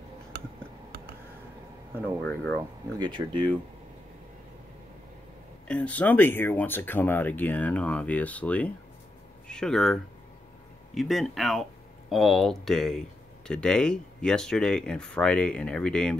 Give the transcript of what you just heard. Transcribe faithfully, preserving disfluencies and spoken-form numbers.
Oh, don't worry, girl. You'll get your due. And somebody here wants to come out again, obviously. Sugar, you've been out all day. Today, yesterday, and Friday, and every day in